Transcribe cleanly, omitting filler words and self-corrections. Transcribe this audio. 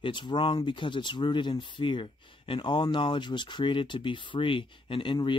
It's wrong because it's rooted in fear, and all knowledge was created to be free, and in reality.